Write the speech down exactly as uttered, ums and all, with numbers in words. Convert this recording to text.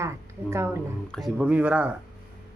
าติคือเก่าล่ะ ก็สิบ่มีเวลา